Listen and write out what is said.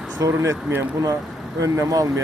Sorun etmeyen, buna önlem almayan.